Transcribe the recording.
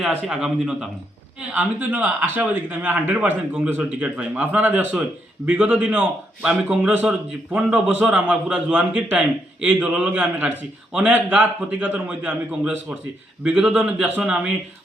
আছি, আগামী দিনও থাকবো। আমি তো আশাবাদী কিন্তু আমি 100% কংগ্রেসের টিকিট পাইম। আপনারা দেখছেন, বিগত দিনেও আমি কংগ্রেসের 15 বছর আমার পুরা জোয়ানকির টাইম এই দলের লগে আমি কাটছি। অনেক ঘাত প্রতিঘাতের মধ্যে আমি কংগ্রেস করছি। বিগত দিনে দেখছেন আমি।